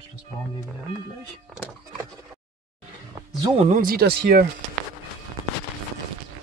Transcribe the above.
Das bauen wir wieder ein gleich. So, nun sieht das hier.